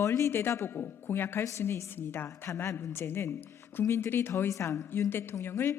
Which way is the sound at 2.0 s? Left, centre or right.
Left.